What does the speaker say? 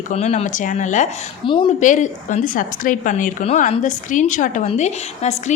இருக்கணும். நம்ம சேனலை 3 பேர் வந்து சப்ஸ்கிரைப் பண்ணியிருக்கணும். அந்த ஸ்க்ரீன்ஷாட்டை வந்து நான் ஸ்க்ரீன்.